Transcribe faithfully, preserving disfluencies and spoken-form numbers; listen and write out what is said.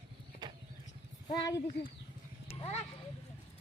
ওই আগে দিস না।